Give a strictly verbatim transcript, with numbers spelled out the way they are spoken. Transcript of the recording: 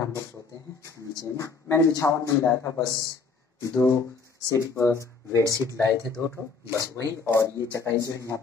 हम लोग सोते हैं नीचे में। मैंने बिछावन नहीं लाया था, बस दो सिर्फ बेडशीट लाए थे दो ठो, बस वही। और ये चटाई जो है यहाँ।